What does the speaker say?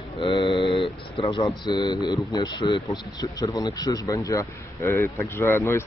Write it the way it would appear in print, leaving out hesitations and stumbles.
Strażacy, również Polski Czerwony Krzyż będzie, także no jest.